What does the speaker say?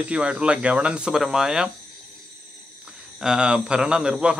ആയിട്ടുള്ള ഗവർണൻസ് പരമായ ഭരണ നിർവഹണ.